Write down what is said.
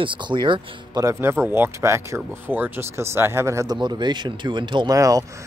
Is clear, but I've never walked back here before just because I haven't had the motivation to until now.